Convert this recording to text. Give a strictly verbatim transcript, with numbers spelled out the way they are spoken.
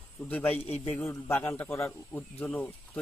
দুই ভাই এই বেগুন বাগানটা করার জন্য।